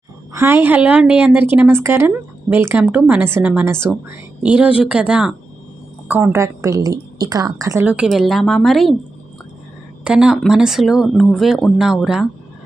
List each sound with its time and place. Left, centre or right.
0.3 s a woman's voice: centre
10.0 s speech: centre